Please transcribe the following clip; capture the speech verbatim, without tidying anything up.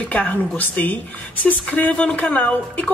Clicar no gostei, se inscreva no canal e